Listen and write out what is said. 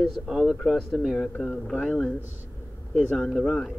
All across America, violence is on the rise.